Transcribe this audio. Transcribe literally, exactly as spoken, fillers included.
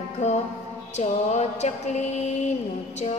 ઘ, ચ ચકલીનો ચ.